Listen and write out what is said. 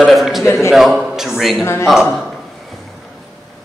Of effort to get the bell to ring up.